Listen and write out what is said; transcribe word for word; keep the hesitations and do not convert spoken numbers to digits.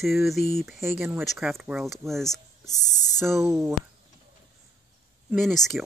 To the pagan witchcraft world was so minuscule.